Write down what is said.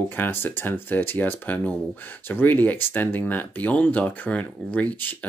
Broadcast at 10:30 as per normal. So really extending that beyond our current reach.